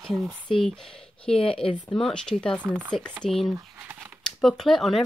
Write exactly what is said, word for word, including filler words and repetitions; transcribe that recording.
Can see here is the March two thousand sixteen booklet on